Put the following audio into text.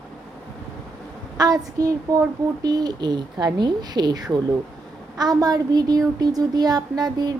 আজকের পর্বটি এইখানেই শেষ হলো। আমার ভিডিওটি যদি আপনাদের